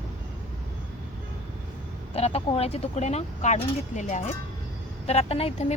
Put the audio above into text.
तर आता कोहळ्याचे तुकडे ना काढून घेतलेले आहेत. तर आता ना इथं मी